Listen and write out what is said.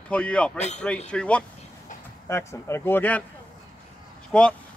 Pull you up. Ready? 3, 2, 1. Excellent. And I go again. Squat.